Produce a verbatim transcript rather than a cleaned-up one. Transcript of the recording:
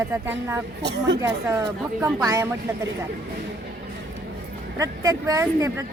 त्यांना खूप म्हणजे असं भक्कम पाया म्हटलं तरी चालेल. प्रत्येक वेळेस ते प्रत्येक.